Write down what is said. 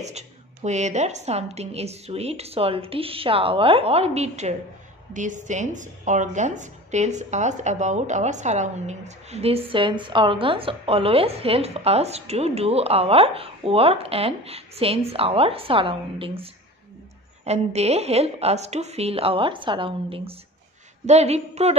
Whether something is sweet, salty, sour or bitter. These sense organs tells us about our surroundings. These sense organs always help us to do our work and sense our surroundings, and they help us to feel our surroundings. The reproductive